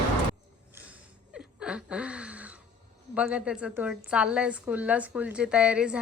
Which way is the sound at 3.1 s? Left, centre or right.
Centre.